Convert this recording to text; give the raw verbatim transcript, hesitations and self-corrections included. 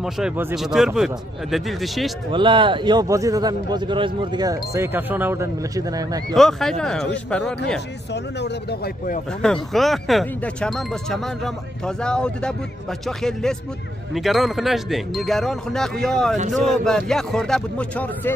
تماشای بازی بود. چطور بود؟ در دل شیشت؟ والله یا بازی دادن بازیگرای مور دیگه سه کفشان آوردن ملخشیدن یک. خب خیره، وش پروا نیه. سالون آورده بود آقای پایا. خب. این در چمن، باز چمن را تازه آو داده بود، بچا خیلی لس بود. نگران خو نشدی؟ نگران خو نخو، یا نو بر یک خورده بود، ما چهار سه.